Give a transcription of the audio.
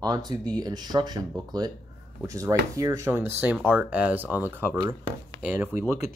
Onto the instruction booklet, which is right here, showing the same art as on the cover. And if we look at